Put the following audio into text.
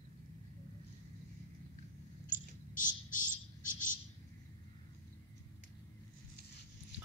(no speech)